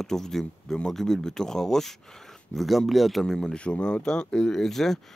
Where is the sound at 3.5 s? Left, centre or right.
Left; by 5.0 s centre.